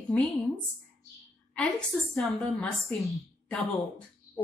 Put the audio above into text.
It means Alex's number must be doubled.